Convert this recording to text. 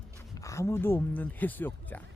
아무도 없는 해수욕장.